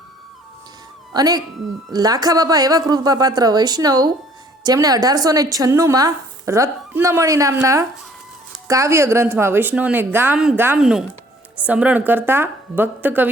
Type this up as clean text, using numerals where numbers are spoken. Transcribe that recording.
અને લાખા બાપા એવા કૃપાપાત્ર વૈષ્ણવ જેમણે 1896માં રત્નમણિ નામના કાવ્ય ગ્રંથમાં વૈષ્ણવને ગામ ગામનું સ્મરણ કરતા ભક્ત કવિ.